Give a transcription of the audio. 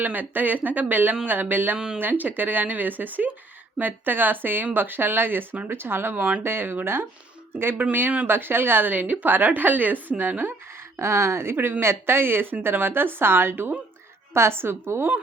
మెత్తగా చేసినాక బెల్లం గాని, చక్కెర గాని వేసేసి మెత్తగా సేమ్ భక్షాల్లాగా చేస్తామంటే చాలా బావుంటాయి అవి గూడా. ఇంకా ఇప్పుడు మేము భక్షాలు కాదులెండి, పరోటాలు చేస్తున్నాను. ఇప్పుడు ఇవి మెత్తగా చేసిన తర్వాత సాల్టు, పసుపు.